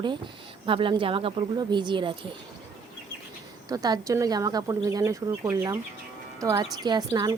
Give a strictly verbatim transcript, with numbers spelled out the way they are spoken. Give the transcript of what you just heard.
ভাবলাম জামা কাপড়গুলো ভিজিয়ে রাখি, তো তার জন্য জামা কাপড় ভেজানো শুরু করলাম। তো আজকে আর স্নান।